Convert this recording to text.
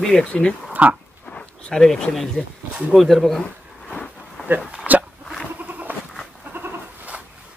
भी वैक्सीन है। हाँ। सारे वैक्सीन है इनसे। इनको इधर पकड़ो।